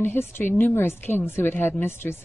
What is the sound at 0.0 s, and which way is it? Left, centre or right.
Speech, left.